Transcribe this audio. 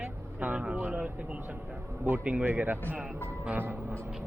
वो से घूम सकता है। बोटिंग वगैरह। हाँ। हाँ।